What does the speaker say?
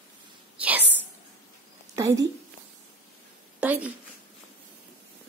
Yes. Tidy. Tidy.